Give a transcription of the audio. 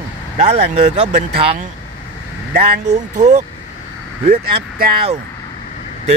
Đó là người có bệnh thận, đang uống thuốc, huyết áp cao.